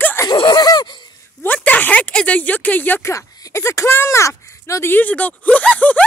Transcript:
What the heck is a yucca yucca? It's a clown laugh. No, they usually go.